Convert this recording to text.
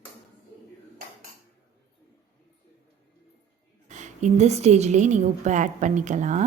இந்த ஸ்டேஜ்லேயே நீங்கள் உப்பை ஆட் பண்ணிக்கலாம்.